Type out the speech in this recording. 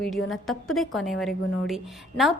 ವಿಡಿಯೋನ ತಪ್ಪದೆ ಕೊನೆವರೆಗೂ ನೋಡಿ. ನಾವು.